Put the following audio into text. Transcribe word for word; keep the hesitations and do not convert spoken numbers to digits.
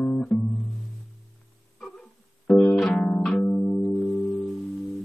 (no speech)